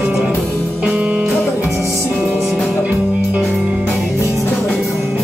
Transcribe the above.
人々に肩にずっしりとのしかかる。気づかないのか。